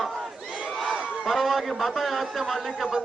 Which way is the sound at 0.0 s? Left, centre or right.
Centre.